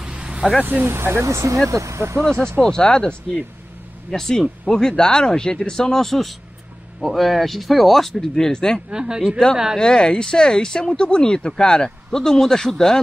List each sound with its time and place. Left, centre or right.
0.0 s vehicle: centre
0.6 s speech: right
0.8 s speech: right
1.3 s speech: right
2.3 s speech: right
2.8 s speech: centre
8.9 s speech: centre
9.8 s speech: centre